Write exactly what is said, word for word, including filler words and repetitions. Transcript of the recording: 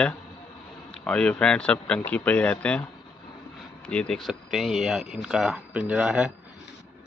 और ये फ्रेंड सब टंकी पे ही रहते हैं। ये देख सकते हैं ये इनका पिंजरा है।